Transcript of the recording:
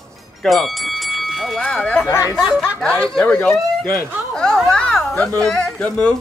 Go. Oh wow, that's nice. Nice. There we go. Good. Oh wow. Good move. Good move.